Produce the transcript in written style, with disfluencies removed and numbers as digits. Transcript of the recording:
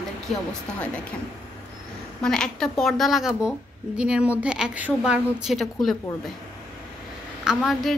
কি অবস্থা হয় দেখেন, মানে একটা পর্দা লাগাবো দিনের মধ্যে 100 বার হচ্ছে এটা খুলে পড়বে। আমাদের।